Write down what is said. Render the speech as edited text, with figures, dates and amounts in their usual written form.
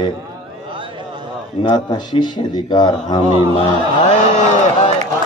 نہ تاں شیشے دی کار ہامی میں۔